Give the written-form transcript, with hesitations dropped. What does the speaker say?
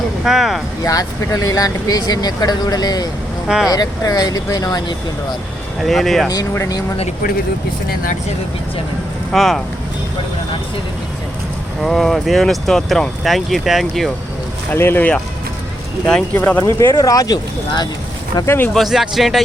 ఈ హాస్పిటల్ ఇలాంటి పేషెంట్ ఎక్కడ చూడలే, నువ్వు డైరెక్ట్ గా వెళ్ళిపోయినావు అని చెప్పిండ్రు వాళ్ళు. హల్లెలూయా. అప్పుడు నేను కూడా నీ ముందర ఇప్పటికి చూపిస్తే నేను నడిచే చూపించాను. ఇప్పుడు కూడా నడిచే చూపించాను. ఓ దేవుని స్తోత్రం. Thank you, thank you, hallelujah. Thank you brother. మీ పేరు రాజు? రాజు. ఓకే, మీకు బస్సు యాక్సిడెంట్.